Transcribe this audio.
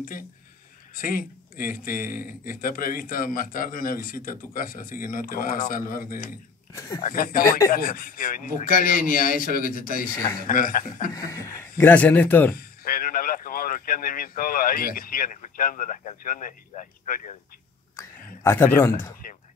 Sí, está prevista más tarde una visita a tu casa, así que no te vas a salvar de... Acá estamos en casa, así que vení. Buscá leña, eso es lo que te está diciendo. Gracias, Néstor. Bueno, un abrazo, Mauro, que anden bien todos ahí, que sigan escuchando las canciones y la historia del chico. Hasta pronto.